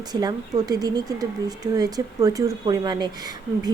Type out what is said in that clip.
ছিলাম, প্রতিদিনই কিন্তু বৃষ্টি হয়েছে প্রচুর পরিমাণে।